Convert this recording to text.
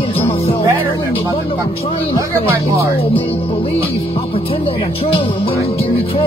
To myself, Better than motherfucker. Look at my bar. It's all make believe. I pretend that I'm true, and when you give me credit.